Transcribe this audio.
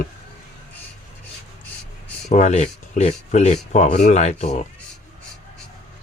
เพราะว่าเลขเพื่อเลขพ่อเพิ่นมันหลายตัว